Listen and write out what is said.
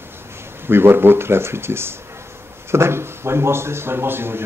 We were both refugees. So that When was this? When was the origin?